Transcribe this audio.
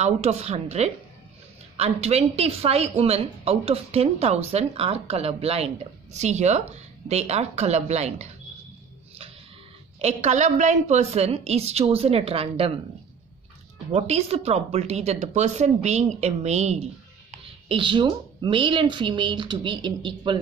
Out of 100 and 25 women out of 10,000 are colorblind. See here, they are colorblind. A colorblind person is chosen at random. What is the probability that the person being a male? Assume male and female to be in equal